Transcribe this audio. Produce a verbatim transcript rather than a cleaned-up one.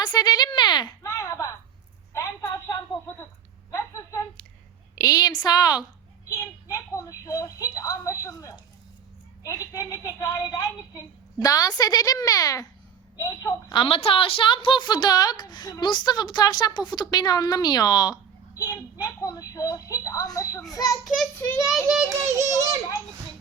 Dans edelim mi? Merhaba. Ben Tavşan Pofuduk. Nasılsın? İyiyim, sağ ol. Kim ne konuşuyor hiç anlaşılmıyor. Dediklerini tekrar eder misin? Dans edelim mi? Ne çok Ama tavşan pofuduk. Mustafa, bu tavşan pofuduk beni anlamıyor. Kim ne konuşuyor hiç anlaşılmıyor. Sakın suya Dediklerini tekrar eder misin?